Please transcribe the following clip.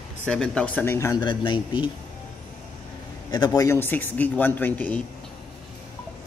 7,990. Ito po yung 6 gig 128.